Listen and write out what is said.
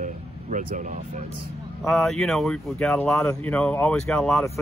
Red zone offense? You know, we got a lot of, you know, always got a lot of